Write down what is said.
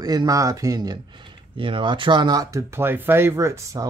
In my opinion. You know, I try not to play favorites. I